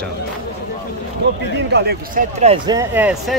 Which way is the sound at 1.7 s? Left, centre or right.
Right.